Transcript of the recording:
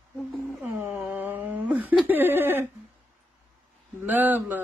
Aww. Love, love.